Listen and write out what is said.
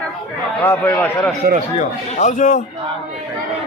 વાહ ભાઈ વાહ, સરસ સરસ. લ્યો, આવજો.